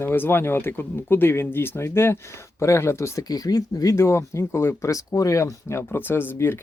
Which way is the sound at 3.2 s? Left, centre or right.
Left.